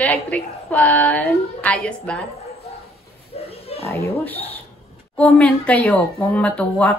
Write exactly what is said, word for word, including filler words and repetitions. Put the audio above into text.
Electric fan. Ayos ba? Ayos. Comment kayo kung matuwa.